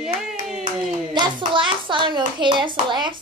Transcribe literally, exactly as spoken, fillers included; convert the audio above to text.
Yay! That's the last song, okay? That's the last.